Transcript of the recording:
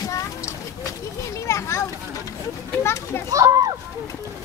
Ich gehe lieber raus. Wir machen das. Oh!